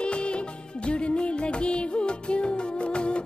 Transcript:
जुड़ने लगी हूँ क्यों।